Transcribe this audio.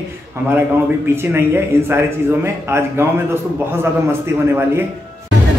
हमारा गांव भी पीछे नहीं है इन सारी चीज़ों में। आज गांव में दोस्तों बहुत ज़्यादा मस्ती होने वाली है।